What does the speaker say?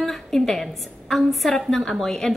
Intense. Ang sarap ng amoy. And